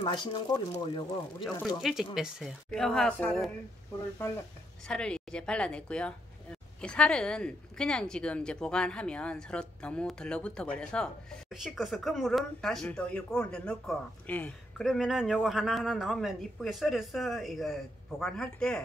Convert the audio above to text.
맛있는 고기 먹으려고 우리가 조금 일찍 뺐어요. 뼈하고 살을 불을 발랐다. 살을 이제 발라냈고요. 이 살은 그냥 지금 이제 보관하면 서로 너무 들러붙어 버려서 씻어서 그물은 다시 또 이 꼬는 데 넣고 예. 그러면은 요거 하나하나 나오면 이쁘게 썰어서 이거 보관할 때.